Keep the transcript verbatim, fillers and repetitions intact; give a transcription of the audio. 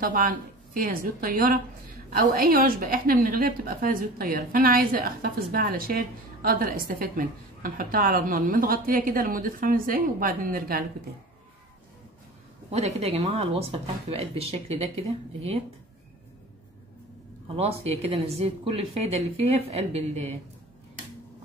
طبعا فيها زيوت طيارة، أو اي عشبه إحنا بنغليها بتبقى فيها زيوت طيارة، فأنا عايزه احتفظ بيها علشان أقدر استفاد منها. هنحطها على النار متغطيه كده لمدة خمس دقايق وبعدين نرجع لكم تاني. وده كده يا جماعة الوصفة بتاعتي بقت بالشكل ده كده اهيت. خلاص هي كده نزلت كل الفايدة اللي فيها في قلب.